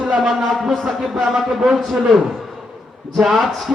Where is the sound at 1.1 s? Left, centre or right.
Centre.